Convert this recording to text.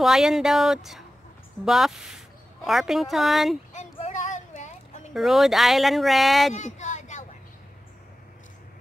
Wyandotte, Buff, Orpington, And Rhode Island Red. I mean, Rhode Island Red. And Delaware.